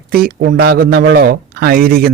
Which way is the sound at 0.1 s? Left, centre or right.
Right.